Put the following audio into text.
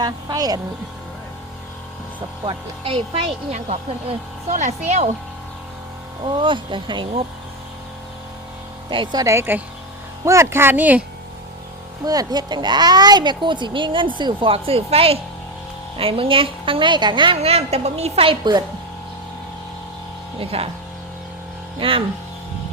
ไฟอัน สปอตไอ้ไฟอีหยังกอบเพิ่นเออโซลาร์เซลล์ โอ้ยก็ให้งบ ใจโซไดไก เมื่อค่ะนี่ เมื่อเฮ็ดจังได้แม่ครู่สิมีเงินซื้อฟอกซื้อไฟ ไอ้มึงไงข้างในก็งามงามแต่บ่มีไฟเปิด นี่ค่ะ งาม